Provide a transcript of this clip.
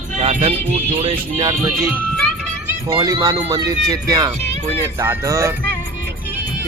રાધનપુર જોડે સિનાર નજીક કોહલીમાનું મંદિર છે, ત્યાં કોઈને દાદર.